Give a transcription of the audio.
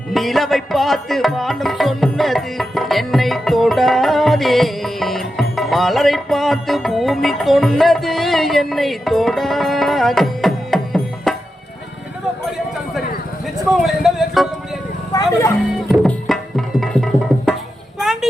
நிலவை பார்த்து வானம் சொன்னது என்னை தொடாதே, மலரை பார்த்து பூமி சொன்னது என்னை தொடாதே. என்னதான் பாடி அடிச்சாலும் சரி, நிச்சயமா உங்களை என்னால ஏற்றுக்கொள்ள முடியாது. பாண்டியா.